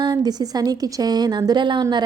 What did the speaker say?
This is Sunny Kitchen. అందరూ ఎలా ఉన్నారు?